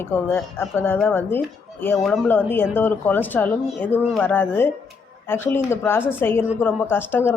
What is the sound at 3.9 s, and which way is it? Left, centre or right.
Speech, centre.